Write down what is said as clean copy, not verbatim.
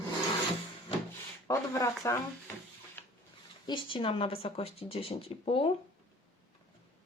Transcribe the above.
Odwracam i ścinam na wysokości 10,5.